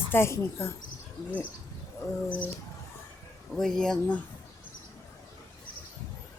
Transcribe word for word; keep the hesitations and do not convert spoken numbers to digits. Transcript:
Техніка ви- е, воєнна.